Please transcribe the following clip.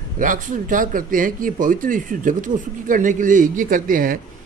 राक्षस विचार करते हैं कि ये पवित्र यीशु जगत को सुखी करने के लिए यज्ञ करते हैं।